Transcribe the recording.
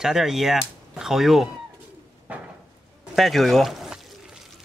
加点盐、蚝油，拌均匀。